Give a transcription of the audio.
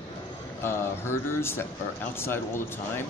Herders that are outside all the time.